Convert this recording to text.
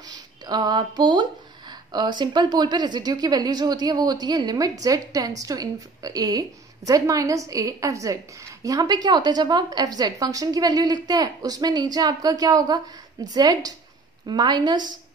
पोल, simple पोल पे residue की value जो होती है वो होती है limit z tends to a z minus a f z। यहाँ पे क्या होता है, जब आप F Z function की वैल्यू लिखते हैं उसमें नीचे आपका क्या होगा, z minus.